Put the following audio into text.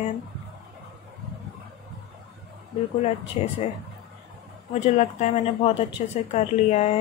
बिल्कुल अच्छे से। मुझे लगता है मैंने बहुत अच्छे से कर लिया है।